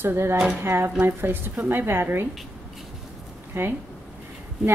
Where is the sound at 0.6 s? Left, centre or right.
Right.